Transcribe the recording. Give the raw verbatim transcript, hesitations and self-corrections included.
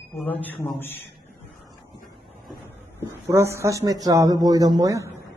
Buradan çıkmamış. Burası kaç metre abi boydan boya?